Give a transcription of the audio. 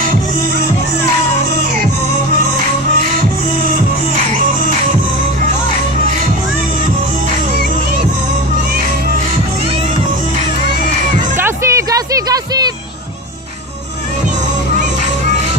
Go Steve, go Steve, go Steve!